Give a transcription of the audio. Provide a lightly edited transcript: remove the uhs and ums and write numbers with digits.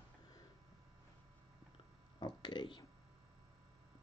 Ok.